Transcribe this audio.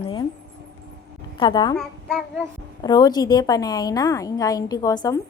కదా. రోజు ఇదే పని అయినా ఇంకా ఇంటి కోసం.